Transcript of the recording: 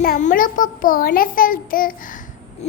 നമ്മളിപ്പോൾ പോണ സ്ഥലത്ത്.